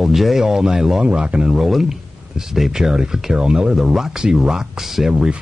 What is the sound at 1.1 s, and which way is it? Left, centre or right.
Speech, right.